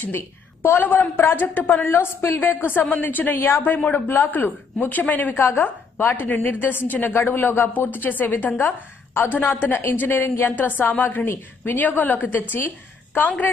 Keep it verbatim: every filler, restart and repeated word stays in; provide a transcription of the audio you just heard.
Polavaram project పనుల్లో స్పిల్వేకు సంబంధించిన యాభై మూడు బ్లాకులు ముఖ్యమైనవి కాగా వాటిని నిర్దేశించిన గడువులోగా పూర్తి చేసే విధంగా అధునాతన ఇంజనీరింగ్ యంత్ర సామాగ్రిని వినియోగంలోకి తెచ్చి కాంక్రీట్.